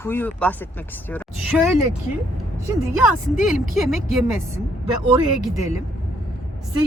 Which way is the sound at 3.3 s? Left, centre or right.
Centre.